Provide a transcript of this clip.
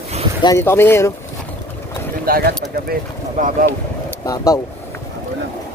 Yan, dito kami ngayon, no? Yung dagat paggabi, mababaw. Babaw. Babaw lang.